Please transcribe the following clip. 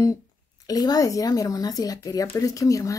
Le iba a decir a mi hermana si la quería, pero es que mi hermana